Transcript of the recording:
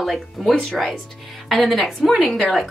Like moisturized. And then the next morning they're like